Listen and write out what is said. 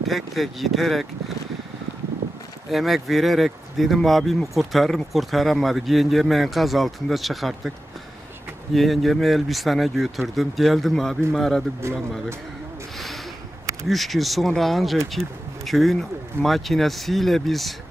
Tek tek yiterek, emek vererek dedim abimi kurtarırım, kurtaramadık. Yengemi enkaz altında çıkarttık. Yengemi Elbistan'a götürdüm. Geldim, abimi aradık, bulamadık. 3 gün sonra ancak ki köyün makinesiyle biz.